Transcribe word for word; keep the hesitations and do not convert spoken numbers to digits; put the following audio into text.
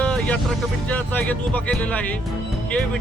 यात्रा कमिटीच्या जागेत उभा केलेला आहे. हे.